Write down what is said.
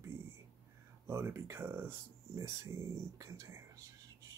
Be loaded because missing containers.